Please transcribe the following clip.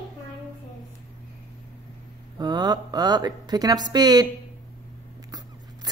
Oh, they're picking up speed.